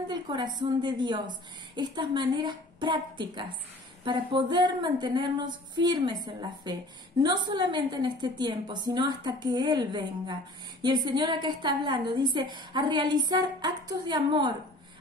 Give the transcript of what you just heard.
Del corazón de Dios, estas maneras prácticas para poder mantenernos firmes en la fe, no solamente en este tiempo, sino hasta que Él venga. Y el Señor acá está hablando, dice, a realizar actos de amor.